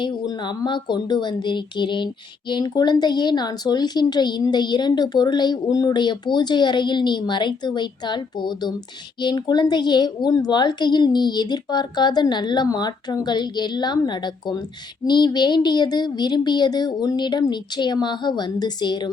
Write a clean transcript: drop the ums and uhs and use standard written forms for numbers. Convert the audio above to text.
உன் அம்மா கொண்டு வந்திருக்கிறேன். என் குழந்தையே, நான் சொல்கின்ற இந்த இரண்டு பொருளை உன்னுடைய பூஜை அறையில் நீ மறைத்து வைத்தால் போதும். என் குழந்தையே, உன் வாழ்க்கையில் நீ எதிர்பார்க்காத நல்ல மாற்றங்கள் எல்லாம் நடக்கும். நீ வேண்டியது விரும்பியது உன்னிடம் நிச்சயமாக வந்து சேரும்.